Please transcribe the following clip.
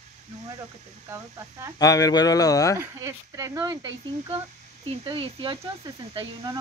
Número que te acabo de pasar. A ver, vuelvo a dar. Es 395-118-61.